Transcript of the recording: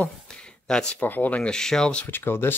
That's for holding the shelves, which go this